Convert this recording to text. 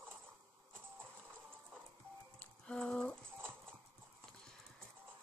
Oh.